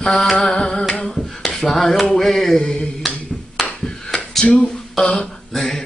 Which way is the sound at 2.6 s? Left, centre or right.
Left.